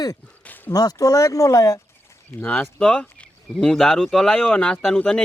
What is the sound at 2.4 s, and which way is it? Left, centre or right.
Speech, left.